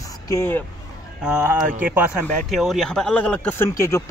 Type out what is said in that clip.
के पास हम बैठे और यहाँ पर अलग अलग किस्म के जो।